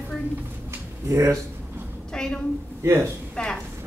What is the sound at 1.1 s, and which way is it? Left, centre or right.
Speech, right.